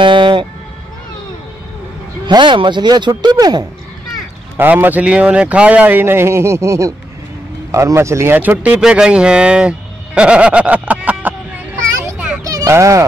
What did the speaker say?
हैं मछलियाँ छुट्टी पे हैं। हाँ, मछलियों ने खाया ही नहीं और मछलियाँ छुट्टी पे गई हैं। हाँ।